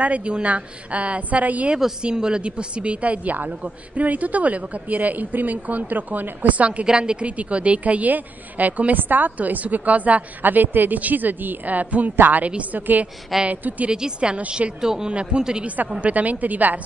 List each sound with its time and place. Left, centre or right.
0.0 s a woman's voice: right
2.0 s a woman's voice: centre
6.9 s a woman's voice: centre
14.8 s speech: centre
16.0 s a woman's voice: right